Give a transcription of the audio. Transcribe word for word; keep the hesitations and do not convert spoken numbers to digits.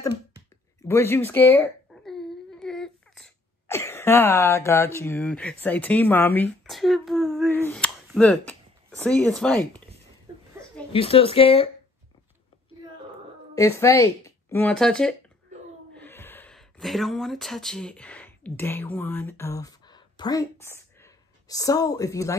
The, was you scared? I got you. Say team mommy. Team mommy. Look, see, it's fake. You still scared? No. It's fake. You want to touch it? No. They don't want to touch it. Day one of pranks. So if you like